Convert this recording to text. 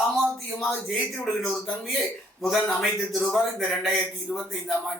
சாமர்த்தியமாக ஜெயித்து விடுகின்ற ஒரு தன்மையை புதன் அமைத்து தருவார் இந்த 2025ஆம் ஆண்டு.